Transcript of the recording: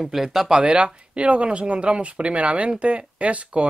Simple tapadera, y lo que nos encontramos primeramente es con